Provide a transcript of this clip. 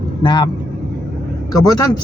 นะครับ ก็บ่ทัน